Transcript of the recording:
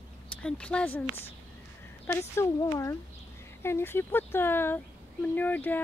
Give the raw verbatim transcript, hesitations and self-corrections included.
and pleasant, but it's still warm. And if you put the manure down,